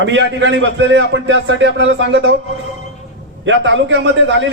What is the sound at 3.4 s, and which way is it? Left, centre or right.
A man's voice, right.